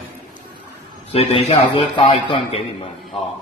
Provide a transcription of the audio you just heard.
所以等一下老师会发一段给你们哦。